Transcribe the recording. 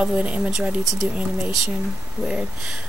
All the way to ImageReady to do animation. Weird.